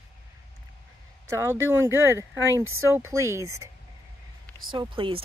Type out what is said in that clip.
It's all doing good. I'm so pleased. So pleased.